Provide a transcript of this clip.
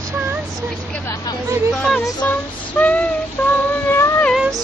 We should get that house. Maybe finding some sweet.